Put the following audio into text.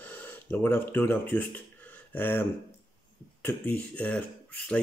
Now what I've done, I've just took the slice.